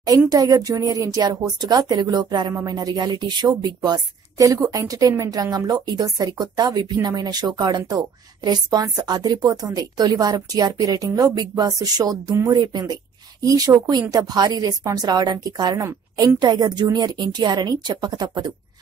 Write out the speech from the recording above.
Young tiger junior NTR host గా తెలుగులో ప్రారంభమైన reality show Bigg Boss Telugu entertainment రంగంలో ఇదో సరికొత్త విభిన్నమైన షో కావడంతో రెస్పాన్స్ అదిరిపోతోంది. తొలివారం టీఆర్పీ రేటింగ్ లో big boss show దుమ్మురేపింది. ఈ షోకు ఇంత భారీ రెస్పాన్స్ రావడానికి కారణం young tiger junior NTR అని చెప్పక తప్పదు.